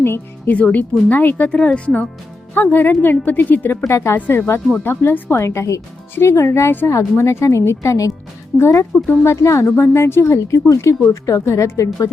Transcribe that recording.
ही जोडी पुन्हा एकत्र असणं हा घरात गणपती चित्रपटाचा सर्वात मोठा प्लस पॉइंट आहे. श्री गणरायाच्या आगमनाच्या निमित्ताने घरात कुटुंबातल्या अनुबंधांची हलकी फुलकी गोष्ट घरात गणपती.